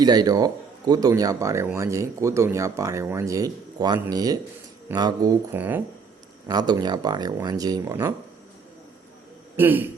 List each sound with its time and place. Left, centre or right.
0.0 s speech: centre
9.6 s speech: centre